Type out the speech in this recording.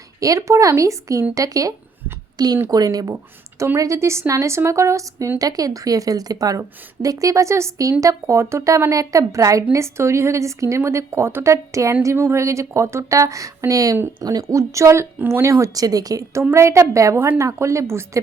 এরপর আমি স্কিনটাকে ক্লিন করে নেব। তোমরা যদি স্নানের সময় করো, স্কিনটাকে ধুয়ে ফেলতে পারো। দেখতেই পাচ্ছ স্কিনটা কতটা মানে একটা ব্রাইটনেস তৈরি হয়ে গেছে, স্কিনের মধ্যে কতটা ট্যান রিমুভ হয়ে গেছে, কতটা মানে মানে উজ্জ্বল মনে হচ্ছে দেখে। তোমরা এটা ব্যবহার না করলে বুঝতে।